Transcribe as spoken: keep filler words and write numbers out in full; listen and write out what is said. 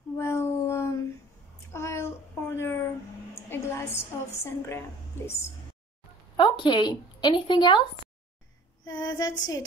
Well, um, I'll order a glass of sangria, please. Okay, anything else? Uh, that's it.